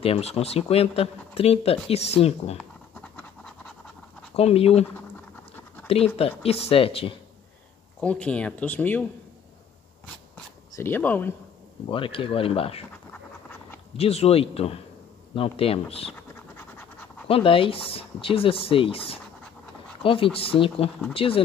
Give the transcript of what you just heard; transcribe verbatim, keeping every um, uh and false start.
Temos com cinquenta, trinta e cinco. Com mil, trinta e sete. Com quinhentos mil, seria bom, hein? Bora aqui agora embaixo. dezoito, não temos. Com dez, dezesseis. Com vinte e cinco, dezenove.